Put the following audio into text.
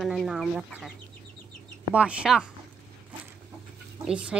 मैंने नाम रखा है बादशाह। इस।